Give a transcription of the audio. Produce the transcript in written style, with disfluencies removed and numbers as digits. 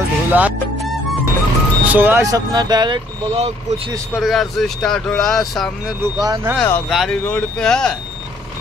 धुला। So guys अपना direct blog कुछ इस प्रकार से स्टार्ट हो रहा है। सामने दुकान है और गाड़ी रोड पे है।